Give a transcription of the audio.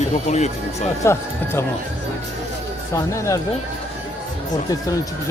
Mikrofonu getirdim sadece. Tamam. Sahne nerede? Orkestranın çıkacağı.